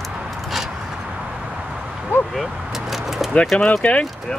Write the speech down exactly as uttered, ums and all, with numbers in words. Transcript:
There we go. Is that coming okay? Yeah.